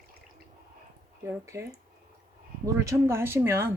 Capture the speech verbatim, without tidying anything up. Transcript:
이렇게 물을 첨가하시면.